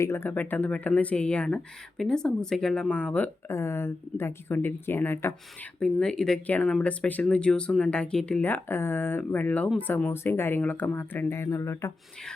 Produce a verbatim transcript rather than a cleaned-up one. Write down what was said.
ങ്ങളൊക്കെ പെട്ടെന്ന് പെട്ടെന്ന് ചെയ്യുകയാണ്. പിന്നെ സമൂസയ്ക്കുള്ള മാവ് ഇതാക്കിക്കൊണ്ടിരിക്കുകയാണ് കേട്ടോ. അപ്പോൾ ഇന്ന് ഇതൊക്കെയാണ് നമ്മുടെ സ്പെഷ്യൽ. ഇന്ന് ജ്യൂസൊന്നും ഉണ്ടാക്കിയിട്ടില്ല, വെള്ളവും സമൂസയും കാര്യങ്ങളൊക്കെ മാത്രമേ ഉണ്ടായിരുന്നുള്ളൂ കേട്ടോ.